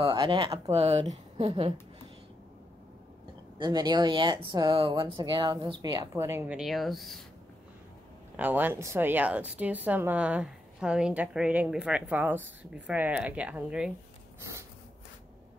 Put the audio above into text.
I didn't upload the video yet, so once again I'll just be uploading videos at once. So yeah, let's do some Halloween decorating before it falls, before I get hungry.